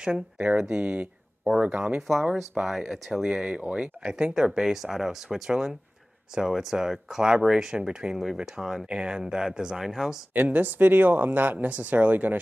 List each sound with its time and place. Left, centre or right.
0.0 s speech: centre
10.3 s speech: right